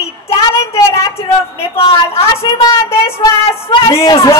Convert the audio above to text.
Talented actor of Nepal, Aashirman Desraj Shrestha. Please.